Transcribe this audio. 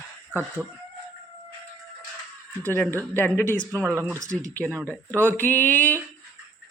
കത്തും. എന്നിട്ട് രണ്ട് ടീസ്പൂൺ വെള്ളം കുടിച്ചിട്ട് ഇരിക്കുകയാണ് അവിടെ. റോക്കി.